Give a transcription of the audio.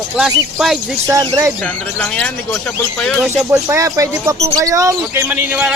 Classic 5, 600. 600 lang yan, negotiable pa yun. Negotiable pa yan. Pwede pa po kayong Huwag kayo maniniwala.